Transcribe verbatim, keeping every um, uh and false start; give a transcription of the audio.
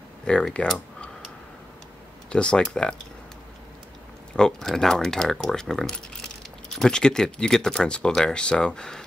There we go. Just like that. Oh, and now our entire core is moving. But you get the you get the principle there. So.